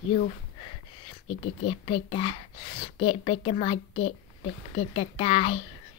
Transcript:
You.